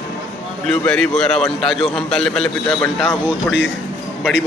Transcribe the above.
Blueberry वगैरह बंटा, जो हम पहले पहले पीते हैं बंटा, वो थोड़ी बड़ी।